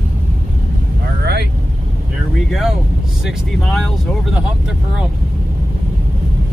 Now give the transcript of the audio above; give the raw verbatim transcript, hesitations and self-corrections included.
All right, here we go. sixty miles over the hump to Pahrump.